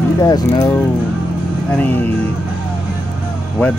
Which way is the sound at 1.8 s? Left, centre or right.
Centre.